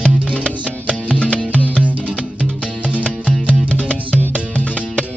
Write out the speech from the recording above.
(no speech)